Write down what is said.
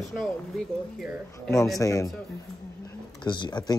No legal here. You know what I'm saying? Because I think.